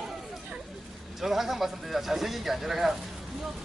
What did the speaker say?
저는 항상 말씀드려요. 잘생긴 게 아니라 그냥.